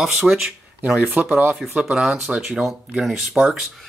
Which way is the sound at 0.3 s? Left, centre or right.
Centre.